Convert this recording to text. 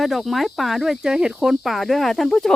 ดอกไม้ป่าด้วยเจอเห็ดโคนป่าด้วยค่ะท่านผู้ชม